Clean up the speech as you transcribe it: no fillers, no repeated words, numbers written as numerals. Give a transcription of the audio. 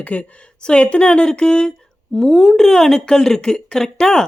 இருக்குது. ஸோ எத்தனை அணு இருக்குது? 3 அணுக்கள் இருக்குது. கரெக்டா?